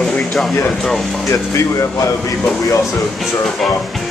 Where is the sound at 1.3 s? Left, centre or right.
Left.